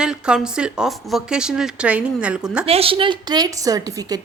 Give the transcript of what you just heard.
Council of Vocational Training നൽകുന്ന national trade certificate.